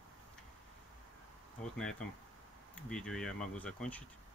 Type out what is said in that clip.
Вот на этом видео я могу закончить.